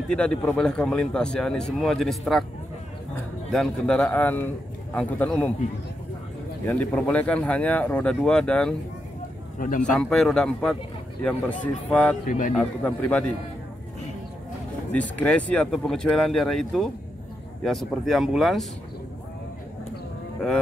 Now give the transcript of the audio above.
Tidak diperbolehkan melintas, yakni semua jenis truk dan kendaraan angkutan umum. Yang diperbolehkan hanya roda 2 dan roda 4 sampai roda 4 yang bersifat pribadi. Angkutan pribadi. Diskresi atau pengecualian di area itu ya seperti ambulans.